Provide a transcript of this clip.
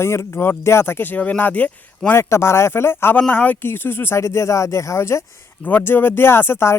Rod দেওয়া থাকে সেভাবে না দিয়ে অনেকটা বাড়ায় ফেলে। আবার না হয় কিছু কিছু সাইডে দিয়ে যা দেখা হয় যে রড যেভাবে দেওয়া আছে তার।